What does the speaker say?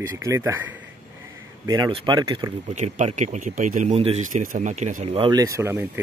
Bicicleta. Ven a los parques, porque en cualquier parque, cualquier país del mundo existen estas máquinas saludables, solamente.